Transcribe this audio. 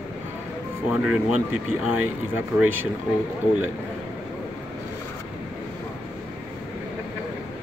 401 ppi evaporation OLED.